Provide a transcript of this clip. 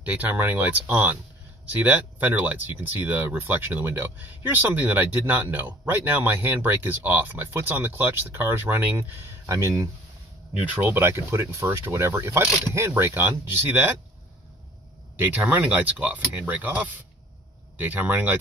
Daytime running lights on. See that? Fender lights. You can see the reflection in the window. Here's something that I did not know. Right now, my handbrake is off. My foot's on the clutch. The car's running. I'm in neutral, but I could put it in first or whatever. If I put the handbrake on, did you see that? Daytime running lights go off. Handbrake off. Daytime running lights.